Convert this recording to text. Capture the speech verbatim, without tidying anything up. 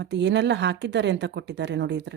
ಮತ್ತು ಏನೆಲ್ಲ ಹಾಕಿದ್ದಾರೆ ಅಂತ ಕೊಟ್ಟಿದ್ದಾರೆ ನೋಡಿ ಇದರಲ್ಲಿ.